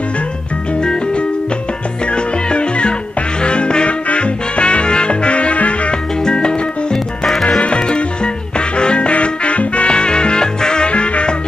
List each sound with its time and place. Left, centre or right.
0.7 s music: left
6.2 s music: left
10.9 s music: left